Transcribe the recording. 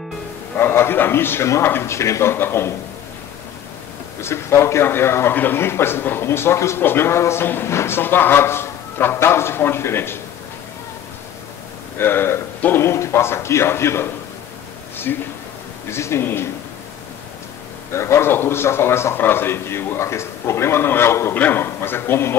A vida mística não é uma vida diferente da comum. Eu sempre falo que é uma vida muito parecida com a comum, só que os problemas elas são barrados, tratados de forma diferente. Todo mundo que passa aqui, a vida, existem vários autores já falaram essa frase aí, que o problema não é o problema, mas é como